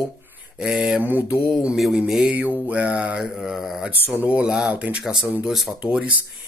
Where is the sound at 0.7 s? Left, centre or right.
Right.